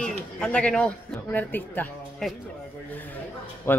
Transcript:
Anda que no, un artista. Bueno.